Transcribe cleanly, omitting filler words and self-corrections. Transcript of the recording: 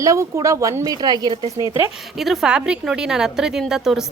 ಎಲ್ಲವೂ ಕೂಡ 1 ಮೀಟರ್ ಆಗಿರುತ್ತೆ ಸ್ನೇಹಿತರೆ. ಇದ್ರ ಫ್ಯಾಬ್ರಿಕ್ ನೋಡಿ, ನಾನು ಹತ್ರದಿಂದ ತೋರಿಸ್ತೀನಿ.